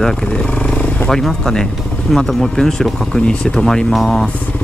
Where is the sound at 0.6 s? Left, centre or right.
Left.